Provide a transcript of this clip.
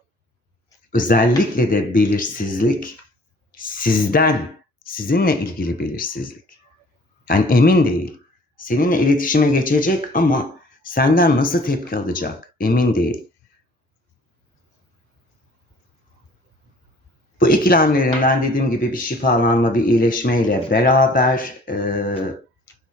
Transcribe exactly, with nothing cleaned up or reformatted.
Özellikle de belirsizlik sizden, sizinle ilgili belirsizlik. Yani emin değil. Seninle iletişime geçecek ama senden nasıl tepki alacak emin değil. Bu ikilemlerinden dediğim gibi bir şifalanma, bir iyileşmeyle beraber e,